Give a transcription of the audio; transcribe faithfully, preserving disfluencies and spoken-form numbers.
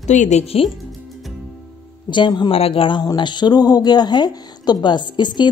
तो ये देखिए, जैम हमारा गाढ़ा होना शुरू हो गया है। तो बस इसके।